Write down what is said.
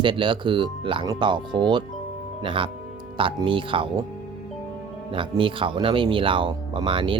เซตเลยก็คือหลังต่อโค้ด นะครับ ตัดมีเขา นะครับมีเขานะไม่มีเราประมาณนี้.